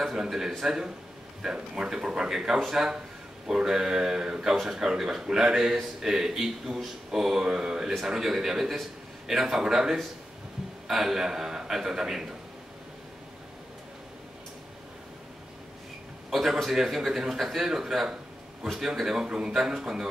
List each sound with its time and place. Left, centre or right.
0.0 s a man's voice: centre
16.3 s a sound: centre
16.7 s a man's voice: centre; by 19.5 s right
19.5 s a man's voice: centre